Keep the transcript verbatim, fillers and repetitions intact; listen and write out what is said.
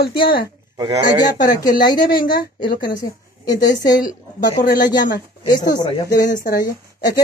Volteada. Allá, para que el aire venga, es lo que no sé. Entonces él va a correr la llama. Estos deben estar allá. Aquel